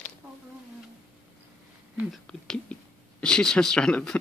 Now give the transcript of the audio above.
That's a good kitty. She's just trying to.